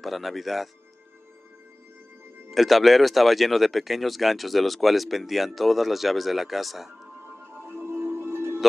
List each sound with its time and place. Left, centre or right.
0.0 s speech: centre
2.5 s speech: centre
7.2 s music: right